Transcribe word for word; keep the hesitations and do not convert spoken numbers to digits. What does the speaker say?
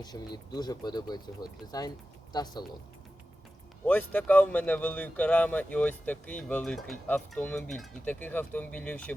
Що мені дуже подобається його дизайн та салон. Ось така в мене велика рама і ось такий великий автомобіль. І таких автомобілів ще.